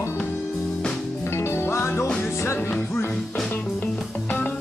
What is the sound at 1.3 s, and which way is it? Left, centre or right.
Music, left.